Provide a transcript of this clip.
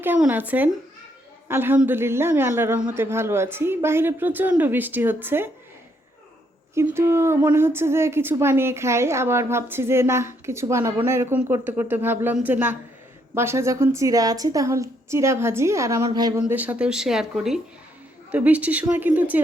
কেমন আছেন? আলহামদুলিল্লাহ, আমি আল্লাহর রহমতে ভালো আছি। বাইরে প্রচণ্ড বৃষ্টি হচ্ছে, কিন্তু মনে হচ্ছে যে কিছু বানিয়ে খাই। আবার ভাবছি যে না, কিছু বানাবো না। এরকম করতে করতে ভাবলাম যে না, বাসায় যখন চিরা আছে তাহলে চিরা ভাজি আর আমার ভাই বোনদের সাথেও শেয়ার করি। তো বৃষ্টির সময় কিন্তু চিরা।